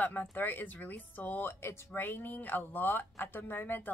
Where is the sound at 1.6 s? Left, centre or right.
Left.